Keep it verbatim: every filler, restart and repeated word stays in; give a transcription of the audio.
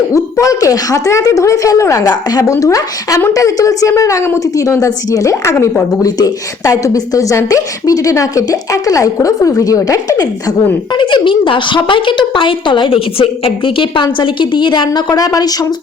উৎপলকে হাতে হাতে ধরে ফেললো রাঙা। হ্যাঁ বন্ধুরা, এমনটা দেখতে পাচ্ছি আমরা রাঙামতি তীরন্দাজ সিরিয়ালের আগামী পর্বগুলিতে। তাই তো বিস্তারিত জানতে ভিডিওটি না কেটে একটা লাইক করে পুরো ভিডিওটা একটা দেখতে থাকুন। বাড়িতে বৃন্দা সবাইকে তো পায়ের তলায় রেখেছে। একদিকে পাঞ্চালিকে দিয়ে রান্না করা, বাড়ির সমস্ত।